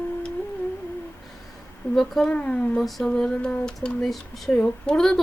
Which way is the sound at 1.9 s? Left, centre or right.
Centre.